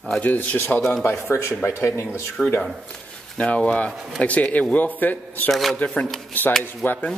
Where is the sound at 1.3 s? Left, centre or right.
Left.